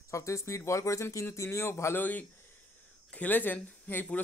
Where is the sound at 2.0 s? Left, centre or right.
Left.